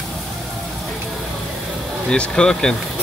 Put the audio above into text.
He's cooking.